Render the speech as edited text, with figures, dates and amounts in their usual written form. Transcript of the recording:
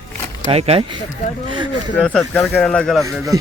काय काय? सत्कार करायला लागेल आपल्याला.